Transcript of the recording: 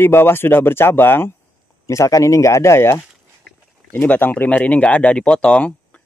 Di bawah sudah bercabang, misalkan ini nggak ada ya, ini batang primer ini nggak ada, dipotong.